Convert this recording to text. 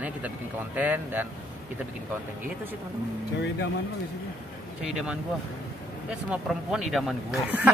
Kita bikin konten dan kita bikin konten gitu sih teman-teman. Cewek idaman lo sih? Cewek idaman gua. Ya semua perempuan idaman gue.